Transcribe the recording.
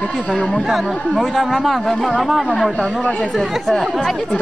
Fetița, eu mă uitam la mama, mă uitam, nu la fetiță.